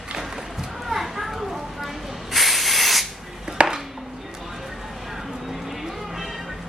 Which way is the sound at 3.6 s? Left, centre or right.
Right.